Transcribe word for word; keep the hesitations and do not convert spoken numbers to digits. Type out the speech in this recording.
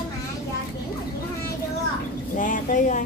Mà giờ chuyển qua chị hai chưa? Nè, Ti ơi.